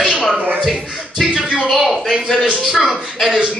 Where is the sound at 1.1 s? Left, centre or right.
Centre.